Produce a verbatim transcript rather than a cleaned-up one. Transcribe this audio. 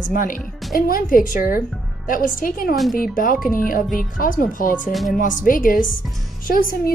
Money. In one picture that was taken on the balcony of the Cosmopolitan in Las Vegas, shows him